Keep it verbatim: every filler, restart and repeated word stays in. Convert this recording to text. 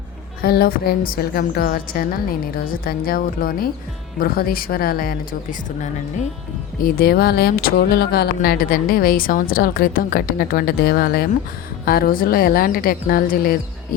Hello friends, welcome to our channel. నేను ఈరోజు తంజావూరులోని బృహదీశ్వరాలయాన్ని చూపిస్తున్నానండి. ఈ దేవాలయం చోళుల కాలం నాటిదండి. వెయ్యి సంవత్సరాల క్రితం కట్టినటువంటి దేవాలయం. ఆ రోజుల్లో ఎలాంటి టెక్నాలజీ లేదు.